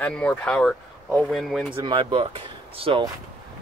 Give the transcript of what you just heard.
And more power. All win-wins in my book. So.